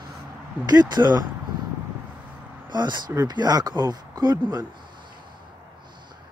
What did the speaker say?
Gitta Bas Reb Yaakov Goodman.